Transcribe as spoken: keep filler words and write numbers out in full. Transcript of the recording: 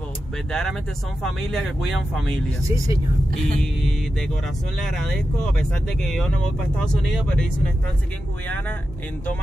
Verdaderamente son familias que cuidan familias. Sí, señor. Y de corazón le agradezco, a pesar de que yo no voy para Estados Unidos, pero hice una estancia aquí en Guyana en toma.